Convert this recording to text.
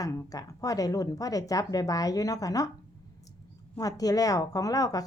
งกะพอได้ลุ้นพอได้จับได้บายอยู่เนาะค่ะเนาะ งวดที่แล้วของเราก็